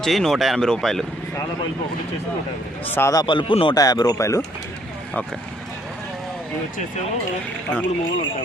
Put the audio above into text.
180 రూపాయలు. సాదా పలుపు ఒకటి వచ్చేసి 150. సాదా పలుపు 150 రూపాయలు. ఓకే. ఇవి వచ్చేసేమో 13 మూవలు ఉంటాయి.